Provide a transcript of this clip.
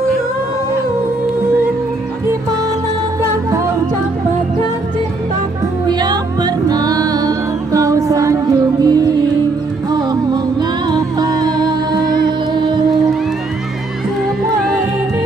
Di manakah kau campakkan cintaku yang pernah kau sanjungi? Oh mengapa semua ini?